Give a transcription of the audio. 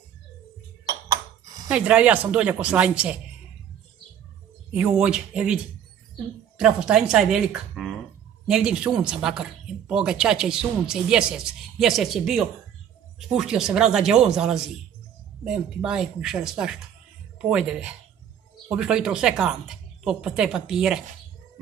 Najzdravija sam dolje kod slanice. I ovdje, e vidi. Trafostanica je velika. Ne vidim sunca makar. Boga ćaća i sunce i mjesec. Mjesec je bio, spuštio se vrat gdje on zalazi. Mem ti majku više svašta. Pojde ve. Obišlo jutro sve kante, po te papire.